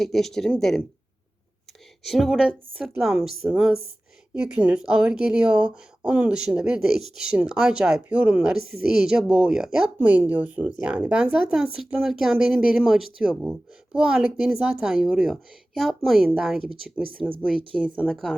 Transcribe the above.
Gerçekleştirin derim. Şimdi burada sırtlanmışsınız. Yükünüz ağır geliyor. Onun dışında bir de iki kişinin acayip yorumları sizi iyice boğuyor. Yapmayın diyorsunuz yani. Ben zaten sırtlanırken benim belimi acıtıyor bu. Bu ağırlık beni zaten yoruyor. Yapmayın der gibi çıkmışsınız bu iki insana karşı.